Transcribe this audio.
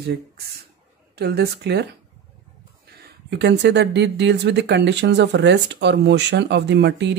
Physics. Till this clear? You can say that it deals with the conditions of rest or motion of the material.